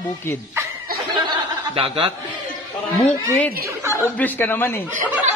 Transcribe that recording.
Bukid? Dagat. Bukid! Obvious ka naman eh.